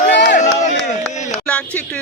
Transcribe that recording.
লাগছে একটু।